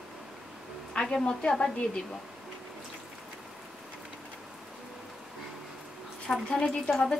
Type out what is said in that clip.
আগের মতো আবার দিয়ে দিব। সাবধানে দিতে হবে।